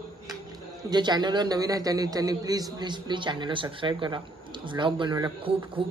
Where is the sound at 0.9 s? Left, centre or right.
Centre.